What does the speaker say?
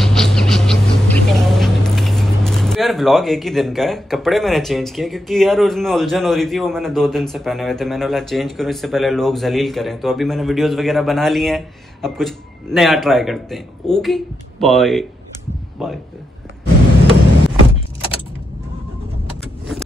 यार व्लॉग एक ही दिन का है, कपड़े मैंने चेंज किए क्योंकि यार उसमें उलझन हो रही थी, वो मैंने 2 दिन से पहने हुए थे, मैंने बोला चेंज करूँ इससे पहले लोग जलील करें। तो अभी मैंने वीडियोस वगैरह बना लिए हैं, अब कुछ नया ट्राई करते हैं। Okay bye bye.